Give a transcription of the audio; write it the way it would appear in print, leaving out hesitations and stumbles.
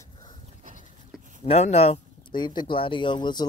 No, no. Leave the gladiolas